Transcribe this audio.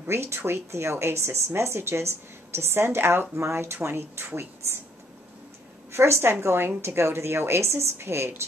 Retweet the OASSIS messages to send out my 20 tweets. First, I'm going to go to the OASSIS page.